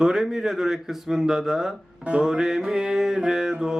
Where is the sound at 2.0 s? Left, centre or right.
Right.